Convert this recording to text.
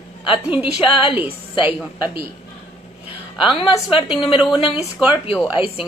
At hindi siya aalis sa iyong tabi. Ang maswerteng numero ng Scorpio ay